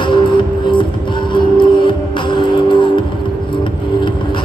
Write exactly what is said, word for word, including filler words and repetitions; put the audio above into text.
Người giọng ca tuyệt vời.